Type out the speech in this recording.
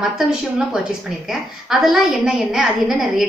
மற்ற விஷயங்கள்லாம் பர்ச்சேஸ் பண்ணியிருக்கேன். அதெல்லாம் என்ன என்ன, அது என்னென்ன ரேட்.